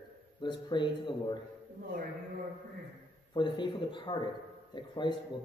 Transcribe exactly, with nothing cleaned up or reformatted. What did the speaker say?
Let us pray to the Lord. Lord, hear our prayer. For the faithful departed, that Christ will